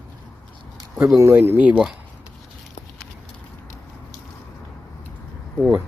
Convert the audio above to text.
ค่อยเบิ่งหน่วยนี่มีบ่ โอ้ย